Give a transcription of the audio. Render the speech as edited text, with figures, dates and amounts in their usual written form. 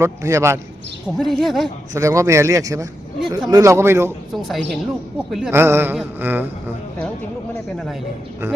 รถพยาบาล ผมไม่ได้เรียกนะ แสดงว่าเมียเรียกใช่ไหม เรียกทำไม หรือเราก็ไม่รู้ สงสัยเห็นลูกอ้วกเป็นเลือด เออเออ เรียก เออเออ แต่จริงๆลูกไม่ได้เป็นอะไรเลย เออ